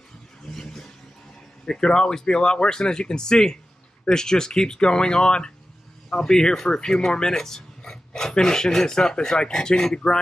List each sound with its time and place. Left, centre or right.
0.6 s vehicle: centre
1.7 s speech: centre